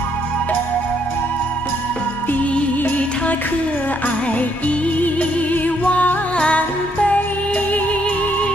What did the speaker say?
比他可爱1万倍。